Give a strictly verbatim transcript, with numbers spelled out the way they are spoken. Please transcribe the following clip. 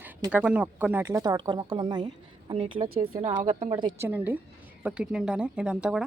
ఇంకా కొన్ని కొన్నిట్లో తోటకూర మొక్కలు ఉన్నాయి, అన్నిట్లో చేసాను. ఆవగత్తం కూడా తెచ్చానండి బకెట్ నిండానే. ఇదంతా కూడా.